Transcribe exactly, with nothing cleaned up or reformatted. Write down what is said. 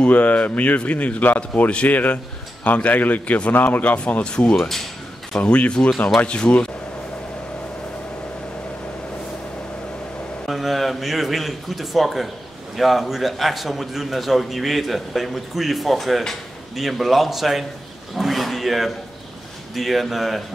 Uh, milieuvriendelijk te laten produceren hangt eigenlijk voornamelijk af van het voeren. Van hoe je voert en wat je voert. Een uh, milieuvriendelijke koe te fokken, ja, hoe je dat echt zou moeten doen, dat zou ik niet weten. Je moet koeien fokken die in balans zijn. Koeien die, uh, die een uh,